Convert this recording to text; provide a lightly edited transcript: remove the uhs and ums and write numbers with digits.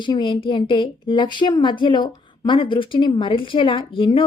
విషయం ఏంటి అంటే, లక్ష్యం మధ్యలో మన దృష్టిని మరల్చేలా ఎన్నో.